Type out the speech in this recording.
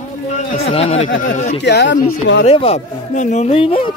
السلام علیکم۔ کیا مارے باپ؟ نہ، نہ، نہیں، نہ۔